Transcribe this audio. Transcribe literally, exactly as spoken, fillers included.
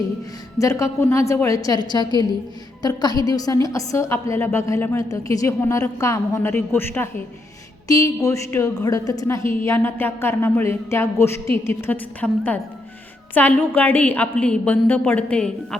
जर का कुणाजवळ चर्चा केली तर काही दिवसांनी असं आपल्याला बघायला मिळतं की जे होणारं काम, होणारी गोष्ट आहे ती गोष्ट घडतच नाही. या ना त्या कारणामुळे त्या गोष्टी तिथंच थांबतात. चालू गाडी आपली बंद पडते.